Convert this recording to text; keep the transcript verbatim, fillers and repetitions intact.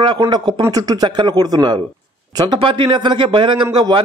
రాకుండా కుప్పం చుట్టూ చక్కర్లు కొడుతున్నారు. సొంత పార్టీ నేతలకే బహిరంగంగా.